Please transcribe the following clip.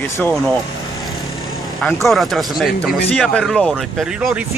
Che sono ancora trasmettono sia per loro e per i loro figli.